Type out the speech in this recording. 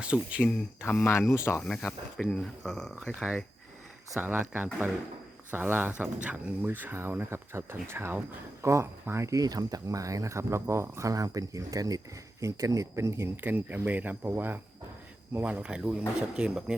สุชินธรรมานุสรณ์นะครับ เป็นคล้ายๆ ศาลาการประศาลาสับฉันมื้อเช้านะครับฉันเช้า ก็ไม้ที่ทำจากไม้นะครับ แล้วก็ข้างล่างเป็นหินแกรนิตหินแกรนิตเป็นหินแกรนิตอเมริครับเพราะว่า เมื่อวานเราถ่ายรูปยังไม่ชัดเจนแบบนี้